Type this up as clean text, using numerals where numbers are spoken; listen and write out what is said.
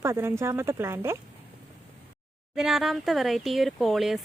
15-ാമത്തെ plant. 16-ാമത്തെ variety ഈ ഒരു coleus.